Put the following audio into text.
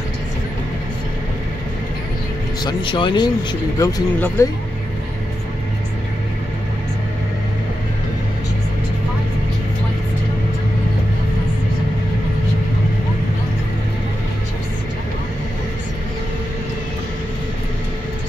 Sun shining, should be wilting lovely.